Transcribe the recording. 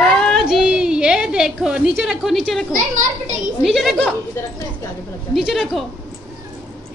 जी, ये देखो, नीचे रखो, नीचे रखो। नहीं, मार पड़ेगी। नीचे रखो, नीचे रखो।